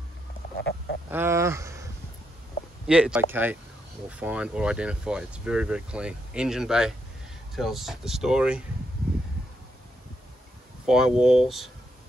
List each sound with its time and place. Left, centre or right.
0.6 s frog: left
1.1 s speech: centre
2.9 s speech: centre
10.9 s speech: centre